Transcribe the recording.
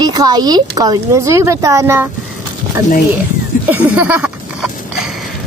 खाई कमेंट में जरूर बताना। नहीं।